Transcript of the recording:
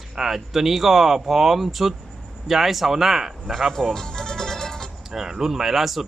ตัวนี้ก็พร้อมชุดย้ายเสาหน้านะครับผม รุ่นใหม่ล่าสุด